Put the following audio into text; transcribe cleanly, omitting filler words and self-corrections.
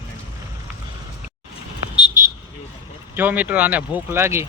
જો મિત્રો, આને ભૂખ લાગી.